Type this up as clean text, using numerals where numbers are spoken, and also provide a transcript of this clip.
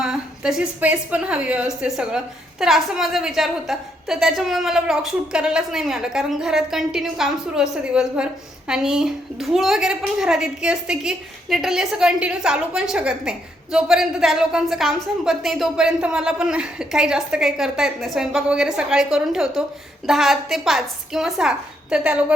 तशी स्पेस पण हवी व्यवस्थित सगळं. तर असं माझा विचार होता. तर त्याच्यामुळे मला ब्लॉग शूट करायलाच नाही मिळालं, कारण घरात कंटिन्यू काम सुरू असतं दिवसभर आणि धूळ वगैरे पण घरात इतकी असते की लिटरली असं कंटिन्यू चालू पण शकत नाही. जोपर्यंत त्या लोकांचं काम संपत नाही तोपर्यंत मला पण काही जास्त काही करता येत नाही. स्वयंपाक वगैरे सकाळी करून ठेवतो 10 ते 5 किंवा 6, तर त्या लोकांचं.